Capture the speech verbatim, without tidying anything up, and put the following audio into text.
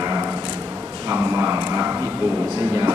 ธัมมังอภิปูชยา